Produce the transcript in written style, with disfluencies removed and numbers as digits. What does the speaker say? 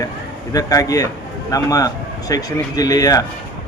ಇದಕ್ಕಾಗಿಯೇ ನಮ್ಮ ಶೈಕ್ಷಣಿಕ ಜಿಲ್ಲೆಯ.